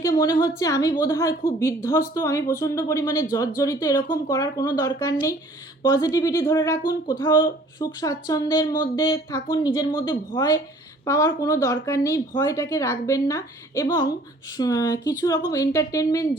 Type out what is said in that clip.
মনে হচ্ছে আমি বোধহয় খুব বিধ্বস্ত, আমি প্রচণ্ড পরিমাণে জর্জরিত, এরকম করার কোনো দরকার নেই। পজিটিভিটি ধরে রাখুন, কোথাও সুখ স্বাচ্ছন্দ্যের মধ্যে থাকুন, নিজের মধ্যে ভয় পাওয়ার কোনো দরকার নেই, ভয়টাকে রাখবেন না এবং কিছু রকম এন্টারটেনমেন্ট।